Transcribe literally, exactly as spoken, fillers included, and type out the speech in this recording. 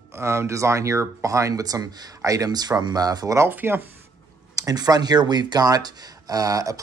um, design here behind with some items from uh, Philadelphia. In front here, we've got uh, a